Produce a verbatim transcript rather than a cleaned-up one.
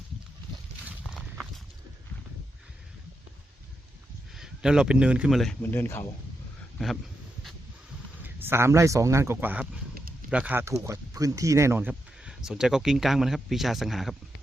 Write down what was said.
แล้วเราเป็นเนินขึ้นมาเลยเหมือนเนินเขา นะครับ สามไร่สองงานกว่าๆครับ ราคาถูกกว่าพื้นที่แน่นอนครับ สนใจก็กิ้งก้างมานะครับปรีชาสังหาครับ